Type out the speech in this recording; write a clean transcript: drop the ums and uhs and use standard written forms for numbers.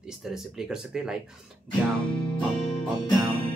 इस तरह से प्ले कर सकते हैं, like down up up down।